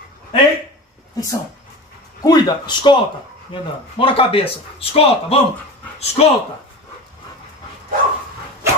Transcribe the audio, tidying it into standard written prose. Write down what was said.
Ei, atenção. Cuida, escolta. Mão na cabeça. Escolta, vamos. Escolta.